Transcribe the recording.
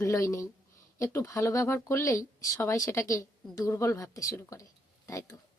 মূল্যই নেই। একটু ভালো ব্যবহার করলেই সবাই সেটাকে দুর্বল ভাবতে শুরু করে, তাই তো।